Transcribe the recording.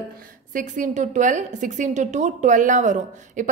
6 into 12, 6 into 2 12 வரும். இப்போ.